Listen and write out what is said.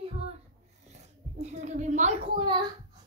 This is gonna be my corner.